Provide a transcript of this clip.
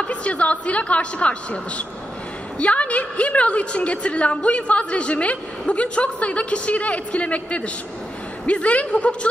Hapis cezasıyla karşı karşıyadır. Yani İmralı için getirilen bu infaz rejimi bugün çok sayıda kişiyi de etkilemektedir. Bizlerin hukukçular